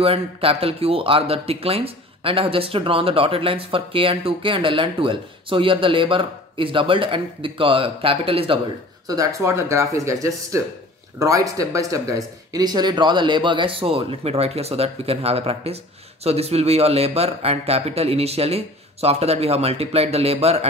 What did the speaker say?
And capital Q are the thick lines, and I have just drawn the dotted lines for K and 2K and L and 2L. So here the labor is doubled and the capital is doubled. So that's what the graph is, guys. Just draw it step by step, guys. Initially draw the labor, guys. So let me draw it here so that we can have a practice. So this will be your labor and capital initially. So after that we have multiplied the labor.